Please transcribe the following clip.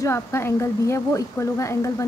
जो आपका angle B है वो इक्वल होगा एंगल 1।